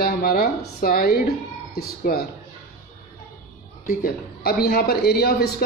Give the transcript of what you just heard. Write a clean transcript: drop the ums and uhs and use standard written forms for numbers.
हमारा side square, ठीक है। अब यहाँ पर area of square.